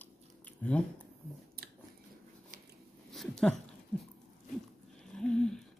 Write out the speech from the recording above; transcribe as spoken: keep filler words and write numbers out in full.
Hmm?